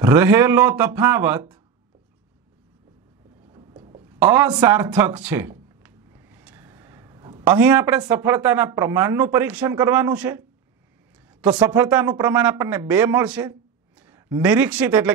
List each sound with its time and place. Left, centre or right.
0.0 s speech: centre
3.5 s a sound: centre
4.2 s speech: centre